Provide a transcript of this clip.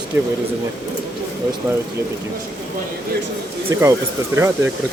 Вирізані. Ось навіть є такі. Цікаво поспостерігати, як працює.